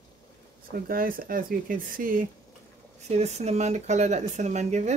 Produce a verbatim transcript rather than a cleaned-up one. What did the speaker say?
So guys, as you can see, see the cinnamon, the color that the cinnamon give it.